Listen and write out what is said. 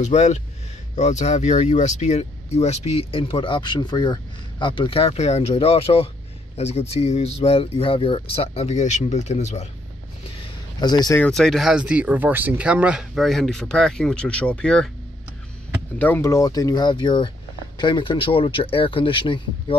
As well. You also have your USB input option for your Apple CarPlay, Android Auto. As you can see as well, you have your sat navigation built in as well. As I say, outside it has the reversing camera, very handy for parking, which will show up here. And down below it then you have your climate control with your air conditioning. You